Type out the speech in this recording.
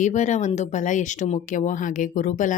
ದೇವರ ಒಂದು ಬಲ ಎಷ್ಟು ಮುಖ್ಯವೋ ಹಾಗೆ ಗುರುಬಲ.